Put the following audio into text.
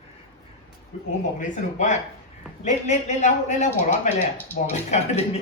อุ๊ยโอ้บอกเลยสนุกมาก เล่นเล่นเล่นแล้วเล่นแล้วหัวร้อนไปเลยอะบอกเลยครับเรื่องนี้